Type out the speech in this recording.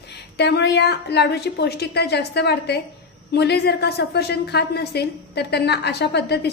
त्यामुळे या लाडूची पौष्टिकता जास्त वाढते. मुले जर का सफरचंद खात नसतील तर त्यांना अशा पद्धतीचे.